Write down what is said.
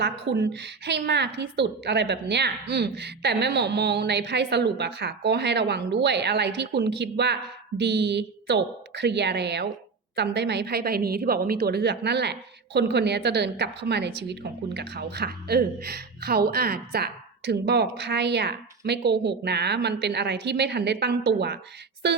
รักคุณให้มากที่สุดอะไรแบบเนี้ย แต่แม่หมอมองในไพ่สรุปอะค่ะ ก็ให้ระวังด้วยอะไรที่คุณคิดว่าดีจบเคลียร์แล้วจำได้ไหมไพ่ใบนี้ที่บอกว่ามีตัวเลือกนั่นแหละ คนคนนี้จะเดินกลับเข้ามาในชีวิตของคุณกับเขาค่ะ เออ เขาอาจจะถึงบอกไพ่อะไม่โกหกนะ มันเป็นอะไรที่ไม่ทันได้ตั้งตัว ซึ่ง